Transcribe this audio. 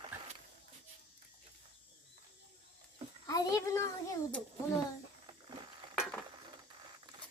Hari bino hage hudu.